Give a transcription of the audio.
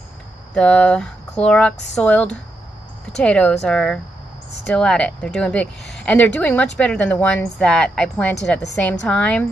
The Clorox soiled potatoes are still at it. They're doing big. And they're doing much better than the ones that I planted at the same time.